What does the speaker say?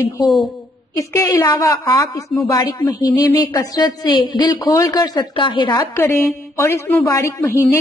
हो। इसके अलावा आप इस मुबारक महीने में कसरत से दिल खोल कर सदका खैरात करें और इस मुबारक महीने।